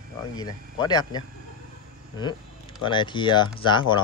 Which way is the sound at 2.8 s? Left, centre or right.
Centre.